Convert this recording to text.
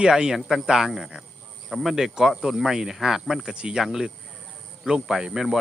อิหยังต่างๆ อะครับ ถ้ามันได้เกาะต้นไม้นี่ ฮากมันก็สิหยั่งลึกลงไปแม่นบ่